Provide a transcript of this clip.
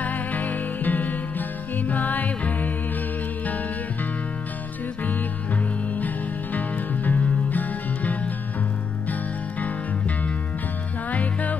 In my way to be free. Like a